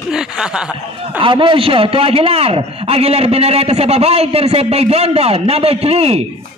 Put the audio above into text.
Amoncio to Aguilar. Aguilar binareta sa baba. Intercept by Dondon. Number 3.